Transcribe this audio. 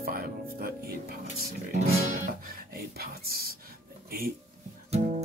5 of the 8 pot series. 8 pots. 8.